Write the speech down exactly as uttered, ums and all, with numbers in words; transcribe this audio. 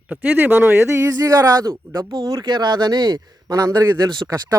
ప్రతిదీ మనం ఏది ఈజీగా రాదు, డబ్బు ఊరికే రాదని మనందరికీ తెలుసు. కష్టం.